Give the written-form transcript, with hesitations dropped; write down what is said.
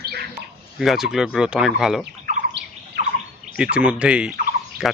গাছগুলোর গ্রোথ অনেক ভালো। ইতিমধ্যেই।